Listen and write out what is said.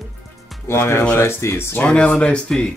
Long Island iced teas. Long Island iced tea.